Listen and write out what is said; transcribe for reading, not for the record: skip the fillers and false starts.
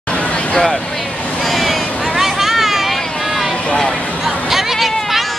Go ahead. All right, hi. Wow. Everything's finally